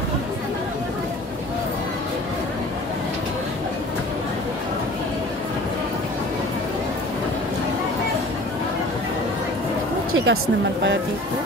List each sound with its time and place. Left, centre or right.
10.1 s speech: right